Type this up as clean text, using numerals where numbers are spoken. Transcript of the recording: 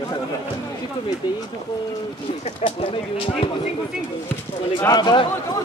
Și cum e, te iei după mediul. Gata.